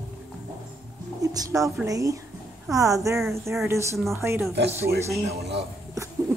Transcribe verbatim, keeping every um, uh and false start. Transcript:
It's lovely. Ah, there, there it is in the height of the That's the way we season. know and love.